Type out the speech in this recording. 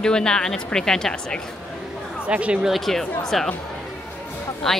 Doing that, and it's pretty fantastic. It's actually really cute. So I